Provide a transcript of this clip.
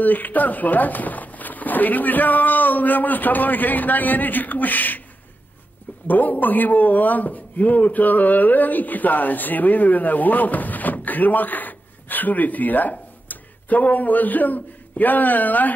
Hazırladıktan sonra elimize aldığımız tabanın şeyinden yeni çıkmış bomba gibi olan yumurtaların iki tanesi birbirine vurup kırmak suretiyle tavuğumuzun yanına.